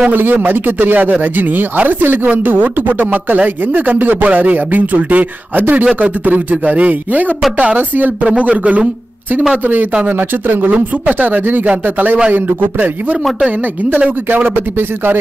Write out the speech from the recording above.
உங்களையே மதிக்க தெரியாத ரஜினி அரசியலுக்கு வந்து ஓட்டு போட்ட மக்களை எங்க கண்டுக்க போறாரு அப்படின்னு சொல்லிட்டு அதிரடியா கருத்து தெரிவிச்சிருக்காரு. ஏகப்பட்ட அரசியல் பிரமுகர்களும் சினிமா துறையை சார்ந்த நட்சத்திரங்களும் சூப்பர் ஸ்டார் ரஜினிகாந்தை தலைவா என்று கூப்பிட இவர் மட்டும் என்ன இந்த அளவுக்கு கேவலப்பத்தி பேசியிருக்காரு.